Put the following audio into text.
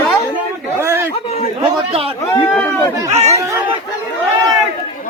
খবরদার।